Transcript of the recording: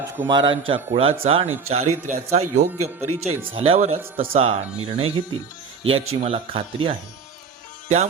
राजकुमारांच्या कुळाचा आणि चारित्र्याचा योग्य परिचय झाल्यावरच तसा निर्णय घेतील याची मला खात्री आहे. त्या.